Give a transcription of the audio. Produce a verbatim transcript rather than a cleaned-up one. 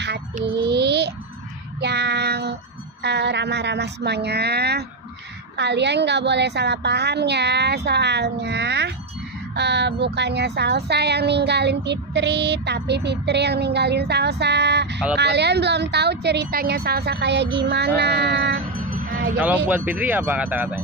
Hati yang eh, ramah-ramah semuanya. Kalian nggak boleh salah paham ya, soalnya uh, bukannya Salsa yang ninggalin Fitri, tapi Fitri yang ninggalin Salsa. Kalau buat- Kalian belum tahu ceritanya Salsa kayak gimana. Nah, jadi Kalau buat Fitri apa kata-katanya?